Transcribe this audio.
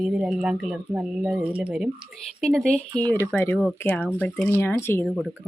രീതിയിലെല്ലാം കിളിർത്ത് നല്ല രീതിയിൽ വരും. പിന്നെ ദേ ഈ ഒരു പരുവമൊക്കെ ആകുമ്പോഴത്തേനും ഞാൻ ചെയ്ത് കൊടുക്കുന്നത്.